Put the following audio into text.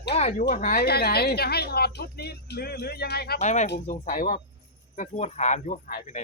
ว่าอยู่ว่าหายไปไหน จะให้ถอดชุดนี้หรือยังไงครับ ไม่ ผมสงสัยว่า จะโทษถามอยู่ว่าหายไปไหน